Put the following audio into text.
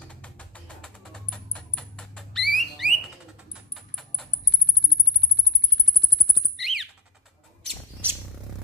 (no speech)